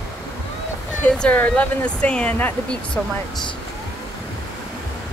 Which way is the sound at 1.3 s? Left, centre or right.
Left.